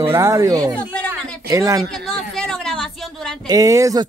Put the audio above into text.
Horario. Eso, pero me refiero a que no cero grabación durante el Eso.